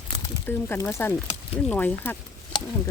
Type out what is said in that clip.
ตื่มกันว่าซั่น นิดหน่อยฮัก